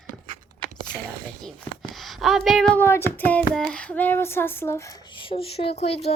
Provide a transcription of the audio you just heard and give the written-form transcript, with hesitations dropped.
Selam edeyim. Aa, merhaba Borcuk teyze. Merhaba Saslov. Şunu şuraya koyayım da.